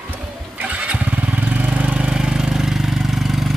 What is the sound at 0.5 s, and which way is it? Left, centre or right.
Vehicle, right.